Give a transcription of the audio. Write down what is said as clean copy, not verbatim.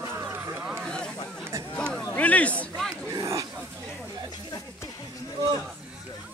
Release.